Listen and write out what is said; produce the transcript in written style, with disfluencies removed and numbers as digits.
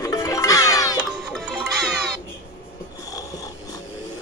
原子的进场，驾驶控制。